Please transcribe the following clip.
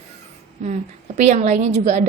Tapi yang lainnya juga ada.